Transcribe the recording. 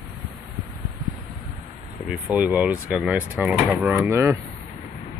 It'll be fully loaded. It's got a nice tonneau cover on there.